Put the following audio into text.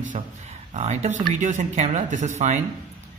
So in terms of videos and camera, this is fine.